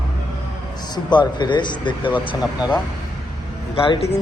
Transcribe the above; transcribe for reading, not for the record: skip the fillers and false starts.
Super fresh দেখতে পাচ্ছেন আপনারা গাড়িটি।